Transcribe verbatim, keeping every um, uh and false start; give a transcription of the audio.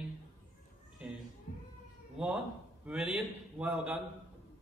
Two, one. Brilliant. Well done.